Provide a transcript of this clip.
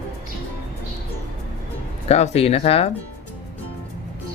94 นะครับ